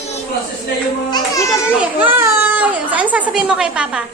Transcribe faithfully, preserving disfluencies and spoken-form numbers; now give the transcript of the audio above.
Halika dali. Hi! Ano sasabihin mo kay Papa?